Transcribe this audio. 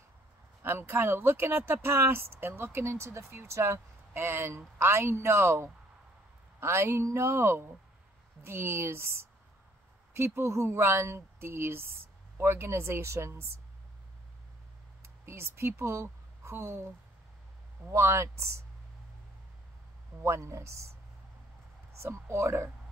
I'm kind of looking at the past and looking into the future, and I know these people who run these organizations, these people who want oneness, some order.